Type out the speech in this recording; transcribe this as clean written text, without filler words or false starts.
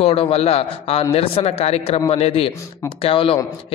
వల్ల ఆ నిరసన కార్యక్రమం అనేది కేవలం